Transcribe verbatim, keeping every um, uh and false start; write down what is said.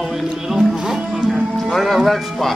In the middle? Mm-hmm. Okay. On that red spot.